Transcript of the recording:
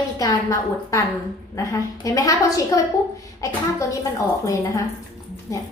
มีการมาอุดตันนะคะ เห็นไหมคะพอฉีดเข้าไปปุ๊บไอ้คราบตัวนี้มันออกเลยนะคะ เนี่ย